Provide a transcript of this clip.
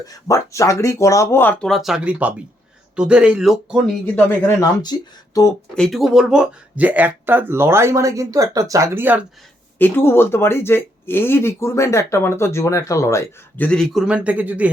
But চাকরি করাবো আর তোরা চাকরি পাবি, তোদের এই লক্ষ্য নিয়ে কিন্তু আমি এখানে নামছি। তো এইটুকু বলবো যে একটা লড়াই মানে কিন্তু একটা চাকরি। আর এটুকু বলতে পারি যে এই রিক্রুটমেন্ট একটা মানে তো জীবনের একটা লড়াই। যদি রিক্রুটমেন্ট থেকে যদি